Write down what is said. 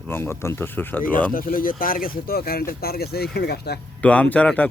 এবং অত্যন্ত সুস্বাদু আম। আসলে যে তার গেছে তো, কারেন্টের তার গেছে, এইখানে গাছটা। তো আম চারাটা।